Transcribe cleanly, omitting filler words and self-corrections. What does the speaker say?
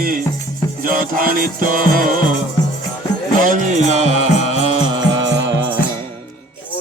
যথা নিত্য।